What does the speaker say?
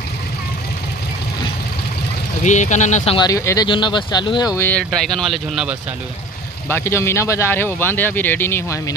अभी एक ना संगवारी एदे झुन्ना बस चालू है, वो ये ड्रैगन वाले झुन्ना बस चालू है। बाकी जो मीना बाजार है वो बंद है, अभी रेडी नहीं हुआ है मीना।